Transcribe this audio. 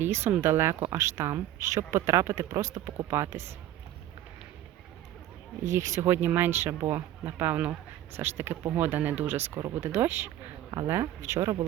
Лісом далеко аж там, щоб потрапити просто покупатись. Їх сьогодні менше, бо, напевно, все ж таки погода не дуже, скоро буде дощ, але вчора було.